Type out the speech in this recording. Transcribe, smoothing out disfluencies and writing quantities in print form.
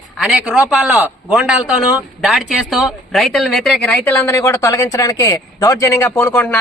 అనేక రూపాల్లో గోండాలతోనూ దాడి చేస్తూ రైతులను వ్యతిరేక రైతులందరినీ కూడా తొలగించడానికి దౌర్జన్యంగా పూనుకుంటున్నారు.